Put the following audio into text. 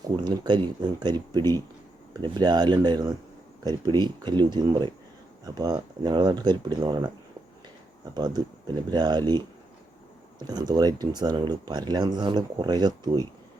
കൂടുതലും കരിപ്പിടി, പിന്നെ ബ്രാലുണ്ടായിരുന്നു. കരിപ്പിടി കല്ലൂത്തി എന്നും പറയും. അപ്പോൾ ഞങ്ങളുടെ നാട്ടിൽ കരിപ്പിടി എന്ന് പറയണത്. അപ്പോൾ അത് പിന്നെ ബ്രാലി, അങ്ങനത്തെ കുറേ ഐറ്റംസ് സാധനങ്ങൾ, പരൽ, അങ്ങനത്തെ സാധനങ്ങൾ കുറേ ചത്തുപോയി.